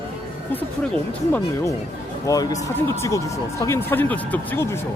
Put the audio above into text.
코스프레가 엄청 많네요. 와, 여기 사진도 찍어주셔. 사진도 직접 찍어주셔.